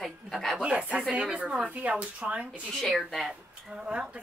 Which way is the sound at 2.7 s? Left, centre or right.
Centre.